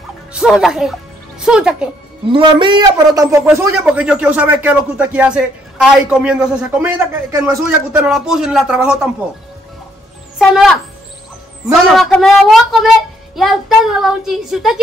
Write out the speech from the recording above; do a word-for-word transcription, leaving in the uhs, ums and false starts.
Suya que, suya que. No es mía, pero tampoco es suya, porque yo quiero saber qué es lo que usted quiere hacer ahí comiéndose esa comida, que, que no es suya, que usted no la puso y ni la trabajó tampoco. Se me va. Se me No, no. va, que me la voy a comer y a usted no le va a un chi. Si usted quiere.